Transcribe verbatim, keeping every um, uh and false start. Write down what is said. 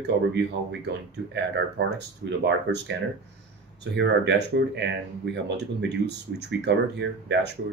Overview how we're going to add our products through the barcode scanner. So here our dashboard, and we have multiple modules which we covered here: dashboard,